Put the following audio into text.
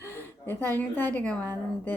네, 살림살이가 많은데.